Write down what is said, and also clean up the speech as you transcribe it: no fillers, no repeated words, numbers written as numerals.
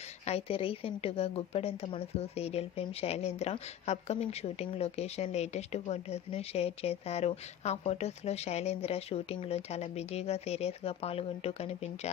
అయితే రీసెంట్గా Guppedantha Manasu serial fame Shailendra upcoming shooting location latest ఫొటోస్ను share చేశారు. ఆ ఫొటోస్లో శైలేంద్ర షూటింగ్లో చాలా బిజీగా సీరియస్గా పాల్గొంటూ కనిపించారు.